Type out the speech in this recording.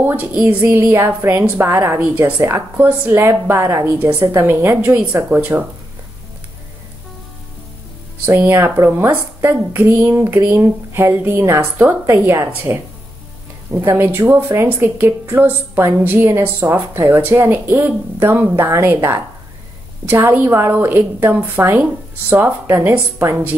જ ઇઝીલી આ ફ્રેન્ડ્સ બહાર આવી જશે, આખો સ્લેબ બહાર આવી જશે, તમે અહીંયા જોઈ શકો છો. સો અહીંયા આપણો મસ્ત green green healthy નાસ્તો તૈયાર છે. તમે જુઓ ફ્રેન્ડ્સ કે કેટલો સ્પંજી અને સોફ્ટ થયો છે અને એકદમ દાણેદાર, જાળીવાળો, એકદમ ફાઇન, સોફ્ટ અને સ્પંજી.